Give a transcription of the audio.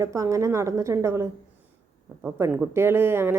അപ്പം അങ്ങനെ നടന്നിട്ടുണ്ട് അവൾ. അപ്പോൾ പെൺകുട്ടികൾ അങ്ങനെ.